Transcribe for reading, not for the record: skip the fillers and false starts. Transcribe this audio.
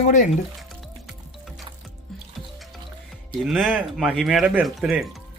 കൂടെ ഉണ്ട്. ഇന്ന് മഹിമയുടെ ബർത്ത്ഡേ.